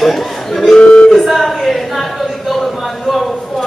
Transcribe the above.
For me to out here and not really go with my normal form.